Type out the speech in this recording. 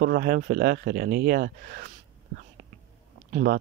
رحيم في الآخر. يعني هي.